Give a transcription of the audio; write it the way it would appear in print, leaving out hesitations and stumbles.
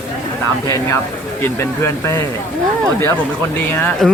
ตามเทรนครับ กินเป็นเพื่อนเป้ปกติแล้วผมเป็นคนดีฮะ